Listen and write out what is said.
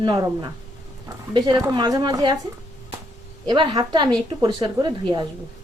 নরম না, বেশ এরকম মাঝামাঝি আছে। এবার হাতটা আমি একটু পরিষ্কার করে ধুয়ে আসবো।